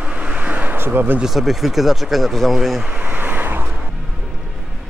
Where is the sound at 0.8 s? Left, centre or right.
Right.